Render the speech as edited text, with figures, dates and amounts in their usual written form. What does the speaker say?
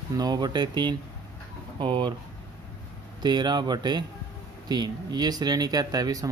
9/3 और 13/3। ये श्रेणी कहता है भी।